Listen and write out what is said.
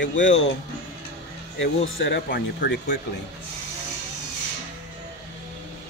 It will set up on you pretty quickly.